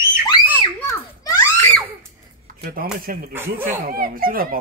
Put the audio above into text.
Չէ, տամե չենք մտնում, ջուր չենք անում, ջուր է։